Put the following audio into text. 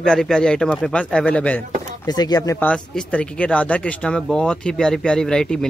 प्यारी प्यारी आइटम अपने पास अवेलेबल है। जैसे कि अपने पास इस तरीके के राधा कृष्णा में बहुत ही प्यारी प्यारी वैरायटी।